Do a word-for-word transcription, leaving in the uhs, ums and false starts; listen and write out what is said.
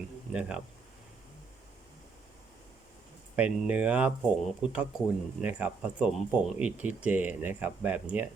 นะครับ เป็นเนื้อผงพุทธคุณนะครับ ผสมผงอิทธิเจนะครับ แบบนี้